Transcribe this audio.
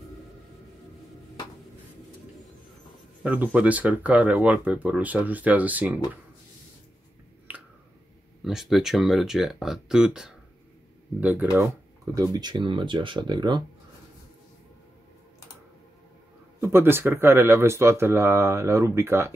Iar după descărcare, wallpaper-ul se ajustează singur. Nu știu de ce merge atât de greu, că de obicei nu merge așa de greu. După descărcare le aveți toate la rubrica.